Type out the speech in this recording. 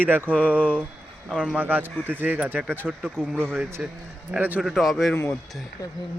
দেখো আমার মা গাছ পুঁতেছে, গাছে একটা ছোট্ট কুমড়ো হয়েছে একটা ছোট টবের মধ্যে।